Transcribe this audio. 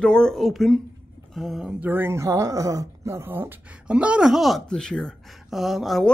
Door open during haunt, not haunt. I'm not a haunt this year. I